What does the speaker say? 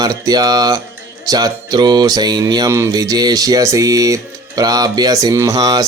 मर्त्या शत्रुसैन्यं विजेष्यसि। प्राप्य।